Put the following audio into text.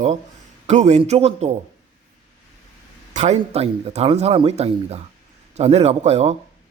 그 왼쪽은 또 타인 땅입니다. 다른 사람의 땅입니다. 자, 내려가 볼까요?